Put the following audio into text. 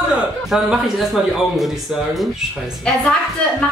Dann mache ich erstmal die Augen, würde ich sagen. Scheiße. Er sagte, mach